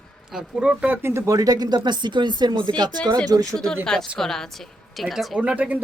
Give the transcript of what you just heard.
আর পুরোটা কিন্তু বডিটা কিন্তু আপনার সিকোয়েন্সের মধ্যে কাজ করা, জরি সুতো দিয়ে কাজ করা আছে। ঠিক আছে। এটার ওড়নাটা কিন্তু।